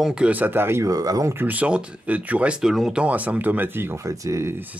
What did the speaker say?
Que ça t'arrive, avant que tu le sentes, tu restes longtemps asymptomatique en fait. C'est